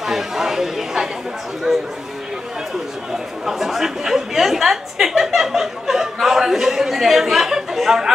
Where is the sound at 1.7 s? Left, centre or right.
Centre.